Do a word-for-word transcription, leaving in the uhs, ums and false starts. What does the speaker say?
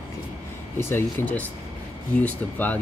Okay, okay so you can just use the value.